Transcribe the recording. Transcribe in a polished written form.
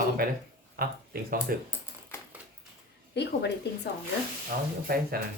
เอาไปเลยเอาติงสองถึก เฮ้ยขอยบ่ได้ติงสองเด้อ เอาไปสนั่น